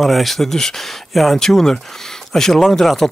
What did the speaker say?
Belangrijkste. Dus ja, een tuner. Als je lang draad.